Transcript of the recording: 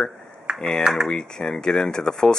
And we can get into the full